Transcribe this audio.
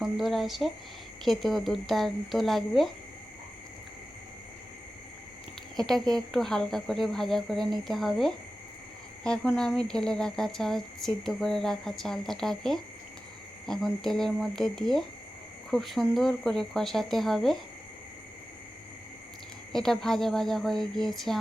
সুন্দর আসে, খেতেও দুর্দান্ত লাগবে। এটাকে একটু হালকা করে ভাজা করে নিতে হবে। এখন আমি ঢেলে রাখা চাল, সিদ্ধ করে রাখা চালতাটাকে এখন তেলের মধ্যে দিয়ে খুব সুন্দর করে কষাতে হবে। এটা ভাজা ভাজা হয়ে গিয়েছে।